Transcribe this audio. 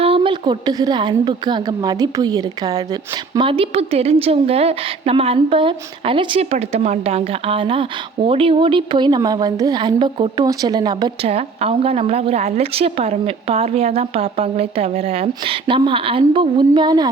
கொட்டுகிற அன்புக்கு அங்கே மதிப்பு இருக்காது. மதிப்பு தெரிஞ்சவங்க நம்ம அன்பை அலட்சியப்படுத்த மாட்டாங்க. ஆனால் ஓடி ஓடி போய் நம்ம வந்து அன்பை கொட்டுவோம் சில நபர்கிட்ட, அவங்க நம்மளை ஒரு அலட்சிய பார்வையாக தான் பார்ப்பாங்களே தவிர நம்ம அன்பு உண்மையான.